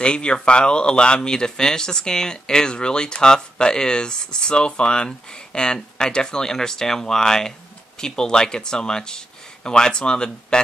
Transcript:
Save Your File allowed me to finish this game. It is really tough, but it is so fun, and I definitely understand why people like it so much and why it's one of the best.